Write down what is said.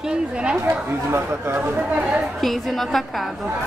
15, né? 15 no atacado. 15 no atacado.